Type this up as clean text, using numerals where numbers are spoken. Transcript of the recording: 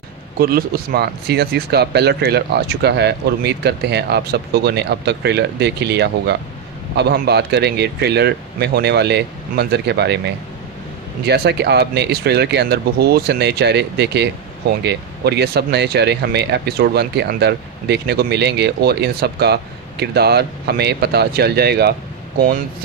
Kurulus Usman season 6 का पहला trailer आ चुका है और उम्मीद करते हैं आप सब लोगों ने अब तक ट्रेलर देख ही लिया होगा। अब हम बात करेंगे ट्रेलर में होने वाले मंज़र के बारे में। जैसा कि आपने इस ट्रेलर के अंदर बहुत से नए चेहरे देखे होंगे और ये सब नए चेहरे हमें एपिसोड 1 के अंदर देखने को मिलेंगे और इन सब का किरदार हमें पता चल जाएगा कौन।